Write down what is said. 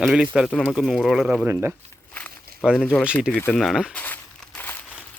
നിലവിൽ ഈ സ്ഥലത്ത് നമുക്ക് 100ഓളം റബ്ബറുണ്ട്. 15ഓളം ഷീറ്റ് കിട്ടുന്നതാണ്.